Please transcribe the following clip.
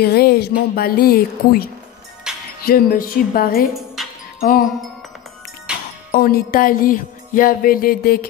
Je m'en bats les couilles. Je me suis barré en Italie, il y avait les decks.